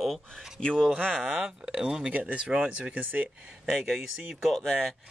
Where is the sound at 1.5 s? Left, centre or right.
Centre.